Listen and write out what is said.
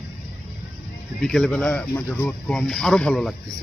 বিকেলবেলা মানে রোদ কম, আরও ভালো লাগতেছে।